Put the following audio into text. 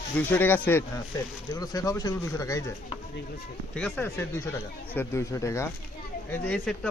200 টাকা সেট। হ্যাঁ, সেট, যেগুলো সেট হবে সেগুলো 200 টাকা। এই যে, ঠিক আছে, সেট 200 টাকা। সেট 200 টাকা। এই যে এই সেটটা।